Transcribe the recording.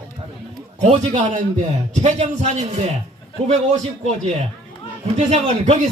고지가 하나인데 최정산인데 950고지 군대 생활을 거기.